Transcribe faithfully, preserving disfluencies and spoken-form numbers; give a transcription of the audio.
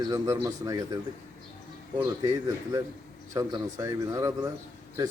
Jandarmasına getirdik. Orada teyit ettiler. Çantanın sahibini aradılar.